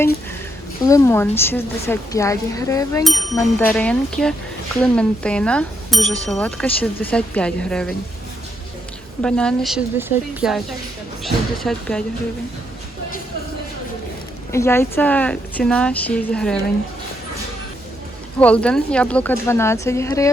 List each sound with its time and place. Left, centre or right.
0.9 s a woman's voice: centre
9.2 s speech: centre
14.5 s speech: centre
18.3 s a woman's voice: centre